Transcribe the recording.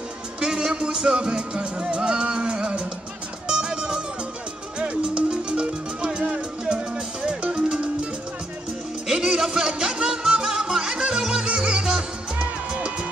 Biri muso be kana mara. Ini rafa kana mama.